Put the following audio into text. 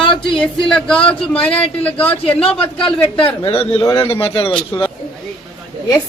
కావచ్చు, ఎస్సీలకు కావచ్చు, మైనారిటీలకు కావచ్చు, ఎన్నో పథకాలు పెట్టారు. మేడం, నిలబడండి, మాట్లాడవాలి చూడ.